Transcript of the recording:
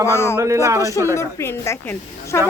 কত সুন্দর প্রিন্ট দেখেন। সব।